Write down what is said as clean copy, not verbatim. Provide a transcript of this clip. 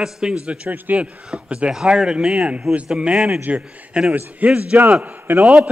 Best things the church did was they hired a man who was the manager, and it was his job. And all